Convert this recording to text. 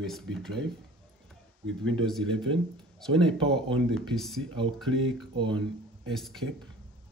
USB drive with Windows 11. So when I power on the PC, I'll click on escape.